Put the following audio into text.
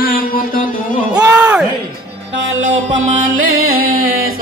Koto Tuo. Woi. Kalau pamaleh